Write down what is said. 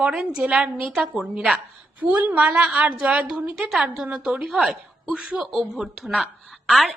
পড়েন জেলার নেতা কর্মীরা। ফুল, মালা আর জয়ধ্বনিতে তার জন্য তৈরি হয় উৎস অভ্যর্থনা। আর